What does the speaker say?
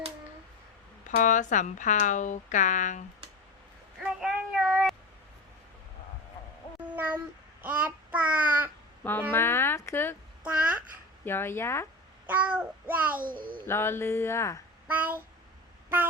พอสำเภากลาง นมแอปปลา มอม้าคึก ตะ ยอยักษ์ เต้าไหล รอเรือ ไปไป